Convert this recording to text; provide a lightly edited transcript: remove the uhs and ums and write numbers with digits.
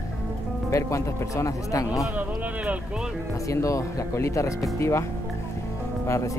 Ver cuántas personas están, ¿no? Haciendo la colita respectiva para recibir.